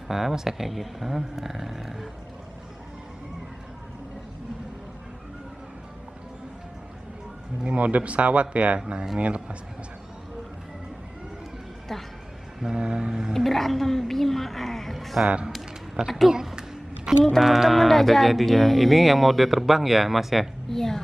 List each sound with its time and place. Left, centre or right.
0.1 s speech: centre
7.6 s speech: right
8.7 s vehicle: right
9.2 s speech: right
11.9 s speech: centre
12.6 s vehicle: right
13.3 s speech: centre
16.3 s a sound: centre
17.4 s speech: centre
20.7 s a woman's voice: centre